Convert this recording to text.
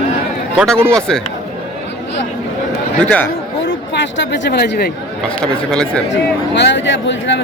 কটা গরু আছে? দুইটা। গরু পাঁচটা বেঁচে ফেলেছি ভাই। পাঁচটা বেঁচে ফেলেছেন? মানে ওই যে বলছিলাম।